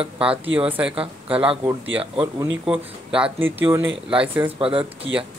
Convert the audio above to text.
भारतीय व्यवसाय का गला घोंट दिया और उन्हीं को राजनीतियों ने लाइसेंस प्रदत्त किया।